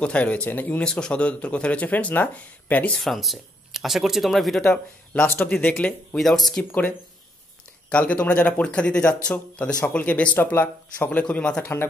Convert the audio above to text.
কোথায় রয়েছে? না ইউনেস্কো সদর দপ্তর কোথায় রয়েছে ফ্রেন্ডস? না প্যারিস, ফ্রান্সে। আশা করছি তোমরা ভিডিওটা লাস্ট অব্দি দেখলে উইদাউট স্কিপ করে। কালকে তোমরা যারা পরীক্ষা দিতে যাচ্ছ তাদের সকলকে best of luck. সকলে খুবই মাথা ঠান্ডা।